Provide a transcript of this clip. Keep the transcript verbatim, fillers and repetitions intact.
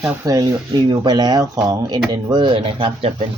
ครับเคยรีวิวไปแล้วของ Endeavor นะครับ จะเป็น